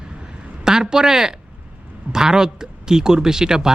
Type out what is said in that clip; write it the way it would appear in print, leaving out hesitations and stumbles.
তারপরে ভারত কি করবে সেটা।